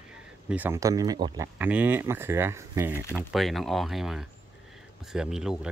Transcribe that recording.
มีสองต้นนี้ไม่อดละ อันนี้มะเขือนี่น้องเป้ยน้องออให้มา มะเขือมีลูกแล้ว